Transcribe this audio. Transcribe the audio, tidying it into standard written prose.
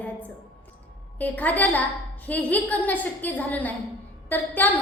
एखाद्याला हेही करणं शक्य झालं नाही तर त्यानं.